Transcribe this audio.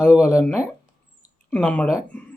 അതുപോലെ തന്നെ നമ്മുടെ